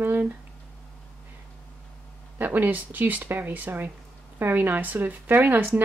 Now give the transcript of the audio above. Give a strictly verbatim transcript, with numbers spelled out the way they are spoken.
Melon. That one is Juiced Berry, sorry. Very nice, sort of very nice.